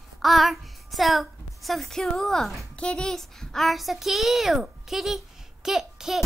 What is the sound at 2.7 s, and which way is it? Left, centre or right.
A child's voice, centre.